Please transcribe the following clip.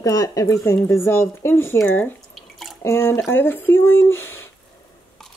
Got everything dissolved in here, and I have a feeling